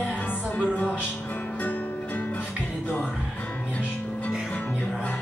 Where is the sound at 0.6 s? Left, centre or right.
Left.